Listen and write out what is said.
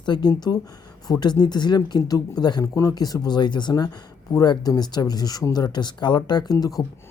কিন্তু ফুটেজ নিতেছিলাম, কিন্তু দেখেন কোনো কিছু বোঝা যাইতেছে না, পুরো একদম স্টাবলিশ সুন্দর একটা কালারটা কিন্তু খুব।